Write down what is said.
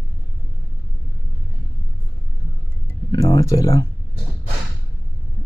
No, chela.